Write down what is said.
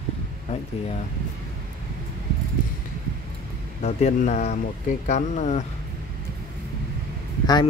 Đấy thì đầu tiên là một cái cán 20.